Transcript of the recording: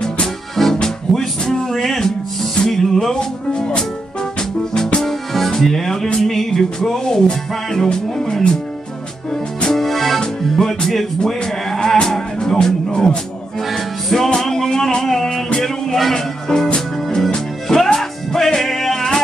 Whispering sweet and low, telling me to go find a woman, but just where I don't know. So I'm going on get a woman, but where I